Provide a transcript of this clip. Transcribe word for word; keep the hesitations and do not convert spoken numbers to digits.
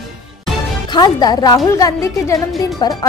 खासदार राहुल गांधी के जन्मदिन पर।